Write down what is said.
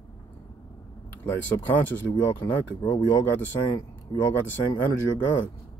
Like, subconsciously, we all connected, bro. We all got the same energy of God.